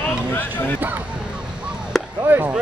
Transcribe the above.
Nice change.